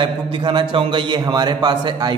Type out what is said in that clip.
Proof दिखाना चाहूँगा। ये हमारे पास है।